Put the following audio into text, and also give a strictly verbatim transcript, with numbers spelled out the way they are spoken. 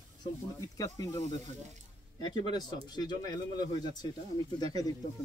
সম্পূর্ণ ইটকাত প্রিন্টের মধ্যে থাকবে, একেবারে সফট, সেই জন্য এলোমেলো হয়ে যাচ্ছে এটা। আমি একটু দেখাই দিই একটু।